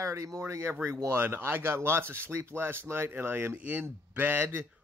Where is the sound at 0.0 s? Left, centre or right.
Right.